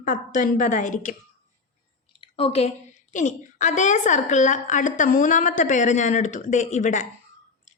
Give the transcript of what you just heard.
19 ആയിരിക്കും. ഓക്കെ, ഇനി അതേ സർക്കിളിൽ അടുത്ത മൂന്നാമത്തെ പെയർ ഞാനെടുത്തു. ദേ ഇവിടെ.